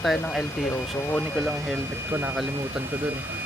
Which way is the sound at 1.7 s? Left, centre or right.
Right.